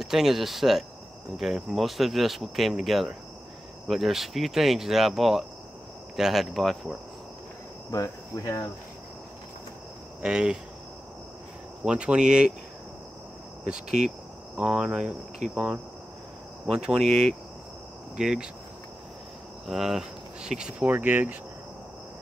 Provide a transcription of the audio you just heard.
The thing is a set. Okay, most of this came together, but there's a few things that I bought that I had to buy for it. But we have a 128. It's keep on, I keep on 128 gigs, 64 gigs.